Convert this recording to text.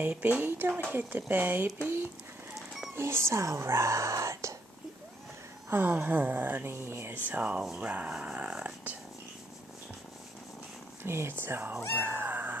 Baby, don't hit the baby. It's all right. Oh, honey, it's all right. It's all right.